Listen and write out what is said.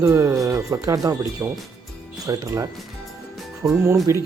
Flipkart தான் பிடிக்கும் ஃபைட்டரில். Full மூணும் பிடிக்கும்.